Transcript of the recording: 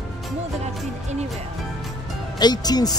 More than I've seen anywhere else.